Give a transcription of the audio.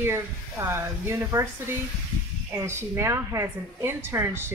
University, and she now has an internship.